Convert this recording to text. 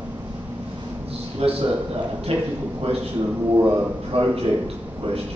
It's less a technical question and more a project question.